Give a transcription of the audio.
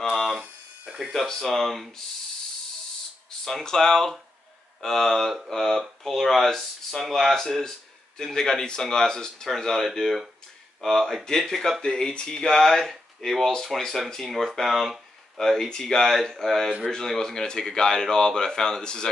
I picked up some SunCloud polarized sunglasses. Didn't think I need sunglasses. Turns out I do. I did pick up the AT guide, AWOL's 2017 Northbound AT guide. I originally wasn't going to take a guide at all, but I found that this is